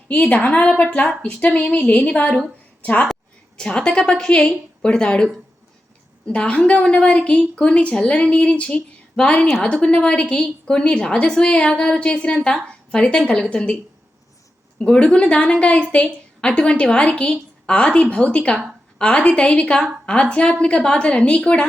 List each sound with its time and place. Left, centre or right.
0.1 s a woman's voice: left
14.8 s a woman's voice: centre